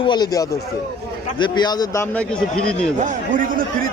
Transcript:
বলে দেওয়া ধরছে যে পেঁয়াজের দাম নাই, কিছু ফ্রি নিয়ে যান। কোনো ফ্রি।